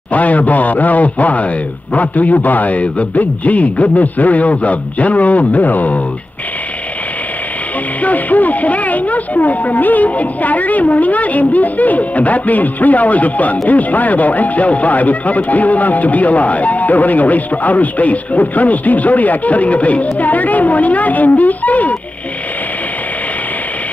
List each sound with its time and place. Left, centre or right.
0.1 s a man's voice: left
8.0 s speech: left